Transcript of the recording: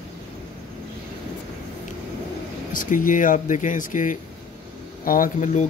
इसके ये आप देखें, इसके आँख में लोग।